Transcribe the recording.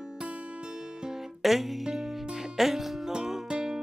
永遠の。